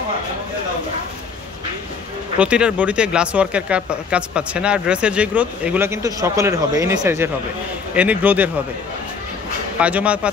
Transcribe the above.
প্রতিটার বডিতে গ্লাস ওয়ার্কের কাজ পাচ্ছে না। আর ড্রেসের যে গ্রোথ, এগুলো কিন্তু সকলের হবে, এনি সাইজের হবে, এনি গ্রোথের হবে। পায়জামা।